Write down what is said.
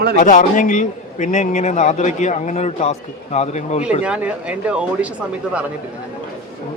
അത് അറിഞ്ഞെങ്കിൽ പിന്നെ എങ്ങനെ നാദിറയ്ക്ക് അങ്ങനെ ഒരു ടാസ്ക് നാദിറയും കൂടെ ഇല്ല, ഞാൻ എന്റെ ഓഡിഷൻ സമയത്ത് പറഞ്ഞിട്ടില്ല ഞാൻ.